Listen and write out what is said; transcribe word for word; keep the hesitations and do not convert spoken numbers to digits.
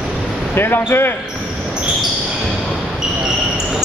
贴上去。